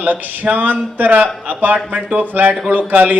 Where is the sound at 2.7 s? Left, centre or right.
Right.